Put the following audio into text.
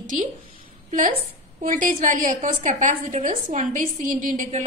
Plus voltage value across capacitor is 1 by C into integral.